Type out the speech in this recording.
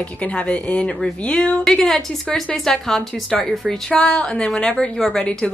You can have it in review. You can head to squarespace.com to start your free trial, and then whenever you are ready to